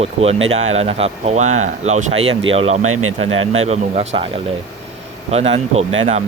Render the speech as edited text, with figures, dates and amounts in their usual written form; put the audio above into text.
ดควรไม่ได้แล้วนะครับ เพราะว่าเราใช้อย่างเดียวเราไม่ maintenance ไม่บำรุงรักษากันเลย เพราะฉะนั้นผมแนะนำ